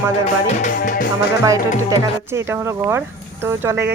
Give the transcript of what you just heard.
আমাদের বাড়িটা একটু দেখা যাচ্ছে, এটা হলো ঘর। তো চলে।